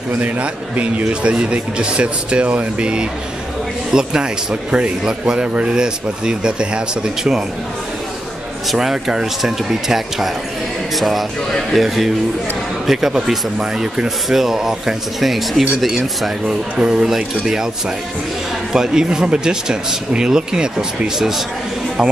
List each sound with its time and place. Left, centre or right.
0.2 s speech: right; by 7.4 s centre
8.6 s speech: centre
16.7 s speech: centre